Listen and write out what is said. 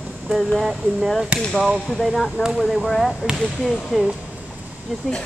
Than that in medicine bowls? Did they not know where they were at, or you just needed to? Just need